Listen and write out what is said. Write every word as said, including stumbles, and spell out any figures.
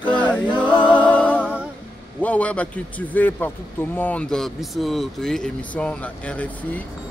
Ouais, ouais, bacultivé partout au monde. Biso toye émission na R F I.